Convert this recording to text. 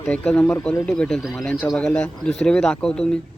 तर एकच number quality भेटेल तुम्हाला यांच्या बघायला. दुसरे बी दाखवतो मी.